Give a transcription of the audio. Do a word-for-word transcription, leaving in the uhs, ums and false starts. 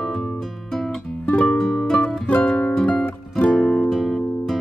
(no speech)